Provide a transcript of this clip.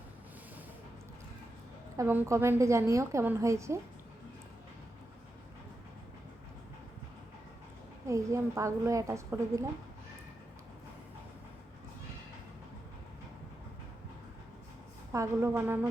এবং কমেন্টে জানিও কেমন হয়েছে। এই যে আমি পাগুলো অ্যাটাচ করে দিলাম। পাগুলো বানানো।